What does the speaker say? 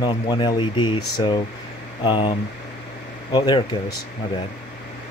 On one LED, so, oh, there it goes. My bad.